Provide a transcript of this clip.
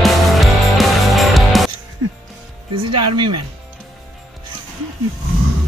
This is army man.